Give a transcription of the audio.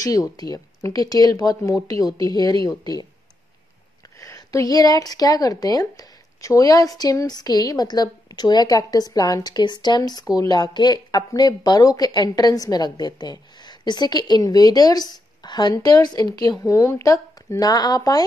होती है, उनकी टेल बहुत मोटी होती है, हेयरी होती है। तो ये रैट्स क्या करते हैं, चोया स्टेम्स की, मतलब चोया कैक्टस प्लांट के स्टेम्स को लाके अपने बरो के एंट्रेंस में रख देते हैं, जिससे कि इन्वेडर्स, हंटर्स इनके होम तक ना आ पाए।